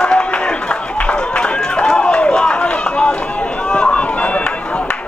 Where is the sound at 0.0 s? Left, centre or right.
Centre.